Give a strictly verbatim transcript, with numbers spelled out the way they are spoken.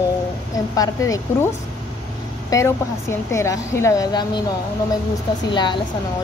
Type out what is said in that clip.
en parte de cruz, pero pues así entera. Y la verdad a mí no, no me gusta así la, la zanahoria.